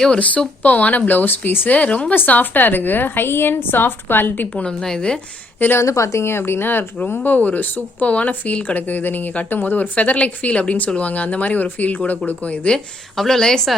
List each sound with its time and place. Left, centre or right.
0.2 s a woman's voice: left
4.5 s speech: centre
5.5 s a woman's voice: left
5.8 s speech: left
6.2 s a woman's voice: left
13.1 s speech: centre